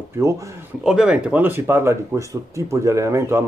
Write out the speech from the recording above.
più. Ovviamente quando si parla di questo tipo di allenamento a